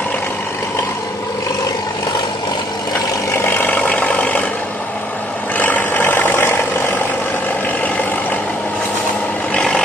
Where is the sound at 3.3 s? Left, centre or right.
Left.